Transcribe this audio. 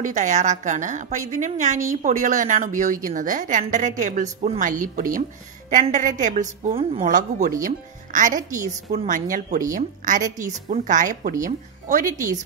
പൊടി തയ്യാറാക്കുകയാണ്. അപ്പോൾ ഇതിനും ഞാൻ ഈ പൊടികൾ തന്നെയാണ് ഉപയോഗിക്കുന്നത്. 2.5 ടേബിൾ സ്പൂൺ മല്ലിപ്പൊടിയും 2.5 ടേബിൾ സ്പൂൺ മുളക് പൊടിയും 1/2 ടീസ്പൂൺ മഞ്ഞൾപ്പൊടിയും 1/2 ടീസ്പൂൺ കായപ്പൊടിയും 1 ടീസ്പൂൺ.